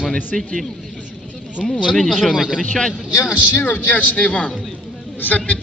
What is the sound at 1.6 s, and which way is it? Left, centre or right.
Speech, centre.